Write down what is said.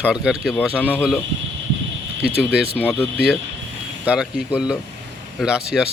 সরকারকে বসানো হলো কিছু দেশ মদত দিয়ে। তারা কী করলো? রাশিয়ার।